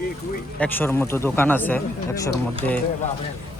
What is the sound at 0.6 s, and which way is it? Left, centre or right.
A man's voice, centre.